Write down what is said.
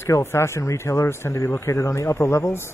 Scale fashion retailers tend to be located on the upper levels.